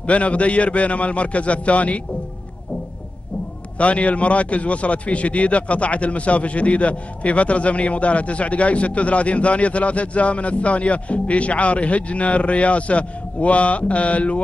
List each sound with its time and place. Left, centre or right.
0.0 s a man's voice: left
3.7 s a man's voice: left